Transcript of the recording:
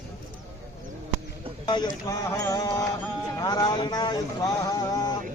స్వాహ, నారాయణాయ స్వాహ.